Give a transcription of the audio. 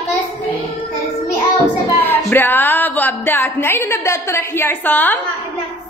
327. برافو، أبدعت. من أين نبدأ الطرح يا عصام؟ 1 ناقص.